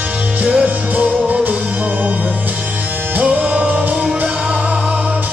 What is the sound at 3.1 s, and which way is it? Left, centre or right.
Music, right.